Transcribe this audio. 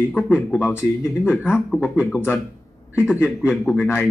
Có quyền của báo chí nhưng những người khác cũng có quyền công dân. Khi thực hiện quyền của người này.